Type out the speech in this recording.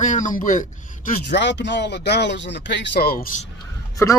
Random with just dropping all the dollars and the pesos for no